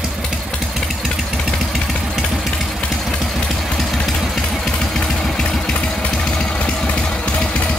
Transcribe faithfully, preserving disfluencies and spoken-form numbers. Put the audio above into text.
(no speech)